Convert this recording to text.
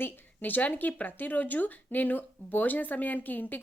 నిజానికి ప్రతిరోజు నేను భోజన సమయానికి ఇంటికి